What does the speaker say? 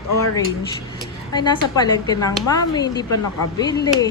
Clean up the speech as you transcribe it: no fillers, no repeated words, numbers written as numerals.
Orange. Ay, nasa palengke ng mami, hindi pa nakabili.